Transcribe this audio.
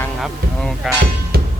ครับ ตรงกลาง